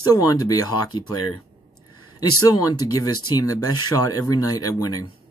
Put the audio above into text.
Still wanted to be a hockey player, and he still wanted to give his team the best shot every night at winning.